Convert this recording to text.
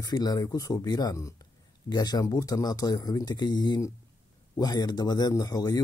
Finland ay kusoo biiraan gaashaanbuurta NATO ay xubinta ka yihiin. Wax yar dabadeedna xogayuhu.